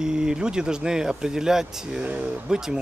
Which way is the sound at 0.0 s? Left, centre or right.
Centre.